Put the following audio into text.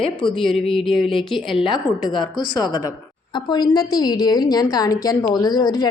പുതിയൊരു വീഡിയോയിലേക്ക് എല്ലാ കൂട്ടുകാർക്കും സ്വാഗതം. അപ്പോൾ ഇന്നത്തെ വീഡിയോയിൽ ഞാൻ കാണിക്കാൻ പോകുന്നത് ഒരു